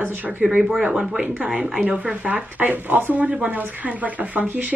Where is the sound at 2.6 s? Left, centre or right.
Right.